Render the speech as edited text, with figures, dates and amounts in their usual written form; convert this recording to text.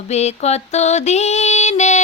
কত দিনে।